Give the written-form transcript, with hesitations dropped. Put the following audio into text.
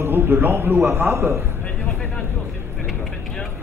Groupe de l'anglo-arabe. Allez, refaites un tour, s'il vous plaît, vous faites bien.